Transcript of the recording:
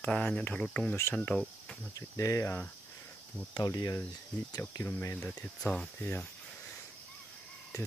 Qab nyob dhau lub roob ntawd sab nraud no tseem deb mus tau li 80 kilomev ntawd thiaj txog thiab yog. Thiaj